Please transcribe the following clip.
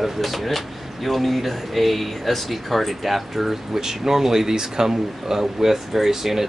Of this unit, you'll need a SD card adapter, which normally these come with various units.